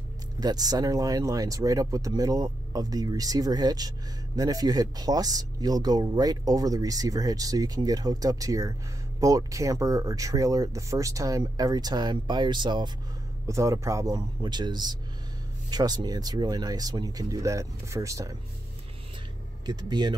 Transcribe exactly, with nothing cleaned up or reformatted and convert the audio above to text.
That center line lines right up with the middle of the receiver hitch. And then if you hit plus, you'll go right over the receiver hitch so you can get hooked up to your boat, camper, or trailer the first time, every time, by yourself, without a problem, which is, trust me, it's really nice when you can do that the first time. Get the B and